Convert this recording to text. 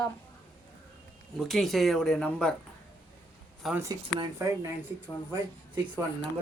Booking செய்யக்கூடிய number 7695961561 number.